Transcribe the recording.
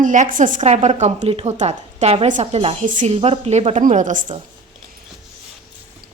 Lakh subscriber complete होतात, त्यावेळेस आपल्याला हे silver play button मिळत असतं.